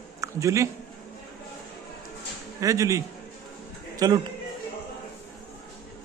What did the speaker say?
जुली, ए जुली, चल उठ।